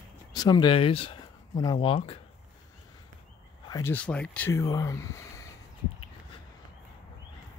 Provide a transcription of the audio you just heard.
Some days when I walk, I just like to